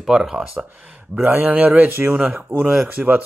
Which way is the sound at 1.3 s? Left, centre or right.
Right.